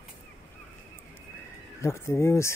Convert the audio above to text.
Look the views.